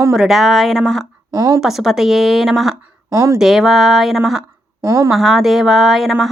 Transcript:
ఓం మృడాయ నమః. ఓం పశుపతయే నమః. ఓం దేవాయ నమః. ఓం మహాదేవాయ నమః.